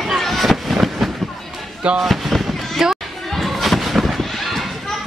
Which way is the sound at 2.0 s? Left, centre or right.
Centre.